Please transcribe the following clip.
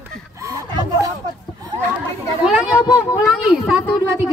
Ulangi Opung, ulangi. 1, 2, 3.